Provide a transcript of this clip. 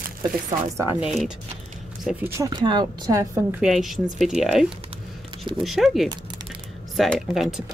For the size that I need. So if you check out Fun Creations video, she will show you. So I'm going to